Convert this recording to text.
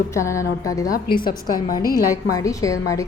ಚಾನಲ್ನ ನೋಡ್ತಾ ಇದ್ದೀರಾ, ಪ್ಲೀಸ್ ಸಬ್ಸ್ಕ್ರೈಬ್ ಮಾಡಿ, ಲೈಕ್ ಮಾಡಿ, ಶೇರ್ ಮಾಡಿ.